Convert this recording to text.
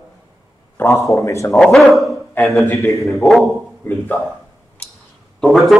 Transformation of energy देखने को मिलता है। तो बच्चों।